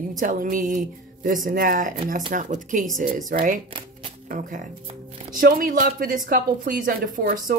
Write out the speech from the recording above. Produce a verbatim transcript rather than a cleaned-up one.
You telling me this and that, and that's not what the case is, right? Okay. Show me love for this couple, please, under Four Swords.